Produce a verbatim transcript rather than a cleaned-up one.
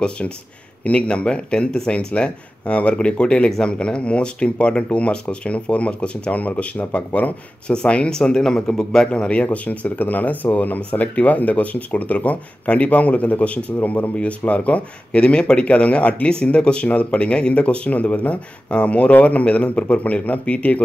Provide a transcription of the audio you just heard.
Questions. இன்றைக்கி நம்ம tenth சயின்ஸில் வரக்கூடிய quarterly எக்ஸாமுக்கான most important two marks கொஸ்டினும் four mark question seven mark question தான் பார்க்க போகிறோம். ஸோ சயின்ஸ் வந்து நமக்கு புக் பேக்கில் நிறைய கொஸ்டின்ஸ் இருக்கிறதுனால ஸோ நம்ம செலக்டிவாக இந்த கொஸ்டின்ஸ் கொடுத்துருக்கோம். கண்டிப்பாக உங்களுக்கு இந்த கொஸ்டின்ஸ் வந்து ரொம்ப ரொம்ப யூஸ்ஃபுல்லாக இருக்கும். எதுவுமே படிக்காதவங்க அட்லீஸ்ட் இந்த கொஸ்டினாவது படிங்க. இந்த கொஸ்டின் வந்து பார்த்தீங்கன்னா மோர் ஓவர் நம்ம எதெல்லாம் ப்ரிப்பேர் பண்ணியிருக்கோம்னா பிடிஏ.